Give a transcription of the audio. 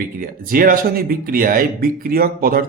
বিক্রিয়া। যে রাসায়নিক বিক্রিয়ায় বিক্রিয়ক পদার্থ।